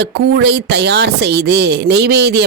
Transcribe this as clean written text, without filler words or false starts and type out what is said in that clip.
கூழை தயார் செய்து நெய்வேத்தியம்.